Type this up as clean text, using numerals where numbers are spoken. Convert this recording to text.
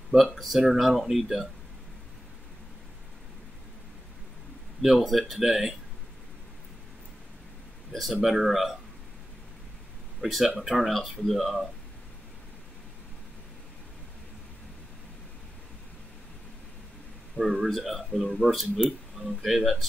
But considering I don't need to deal with it today, I guess I better reset my turnouts for the reversing loop. Okay, that's